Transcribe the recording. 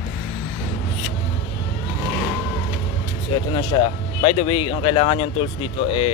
So ito na siya. By the way, ang kailangan yung tools dito eh.